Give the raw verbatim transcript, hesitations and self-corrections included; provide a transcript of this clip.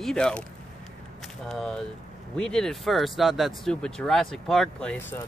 Ito. Uh, we did it first, not that stupid Jurassic Park place. Uh,